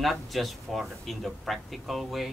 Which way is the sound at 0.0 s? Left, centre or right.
Centre.